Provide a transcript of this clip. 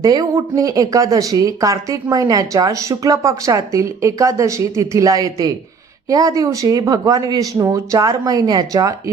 देवउठणी एकादशी कार्तिक महिन्याच्या शुक्ल पक्षातील एकादशी तिथीला येते. या दिवशी भगवान विष्णू 4 महिन्याच्या.